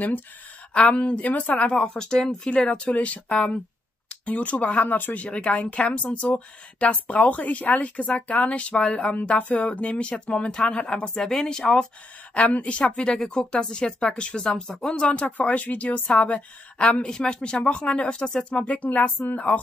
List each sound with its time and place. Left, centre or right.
0.7 s speech: left
1.6 s speech: left
2.0 s speech: centre
11.2 s speech: centre
12.4 s speech: left
14.7 s speech: centre
15.0 s speech: left